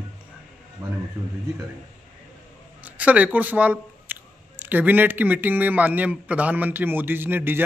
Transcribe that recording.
माननीय मुख्यमंत्री जी करेंगे। सर, एक और सवाल, कैबिनेट की मीटिंग में माननीय प्रधानमंत्री मोदी जी ने।